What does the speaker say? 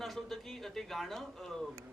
असं होतं की ते गाणं.